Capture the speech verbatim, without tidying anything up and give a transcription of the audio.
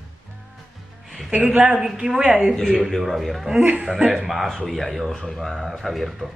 Es que claro, ¿qué, qué voy a decir? Yo soy un libro abierto. Sandra es más suya, yo soy más abierto.